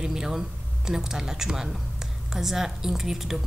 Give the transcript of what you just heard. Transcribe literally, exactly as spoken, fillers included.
የሚለውን ትነኩታላችሁ ማለት ነው። ከዛ encrypt.